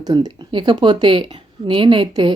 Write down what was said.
ఇకపోతే నేనైతే.